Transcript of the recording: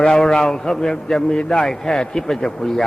เราเขาจะมีได้แค่ทิพจักขุญ